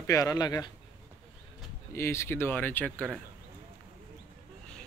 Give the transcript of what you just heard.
प्यारा लगा। ये इसकी दीवारें चेक करें।